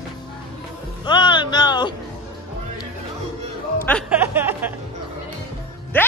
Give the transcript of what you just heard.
Oh no.